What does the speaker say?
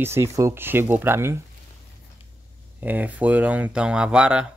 Isso aí foi o que chegou pra mim. Foram então a vara,